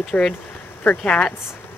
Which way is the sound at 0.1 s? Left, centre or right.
Left.